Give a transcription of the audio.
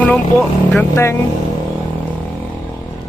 Numpuk genteng.